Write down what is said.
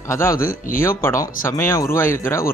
அதாவது லியோ படம் செம்மையாக உருவாகிருக்கிற ஒரு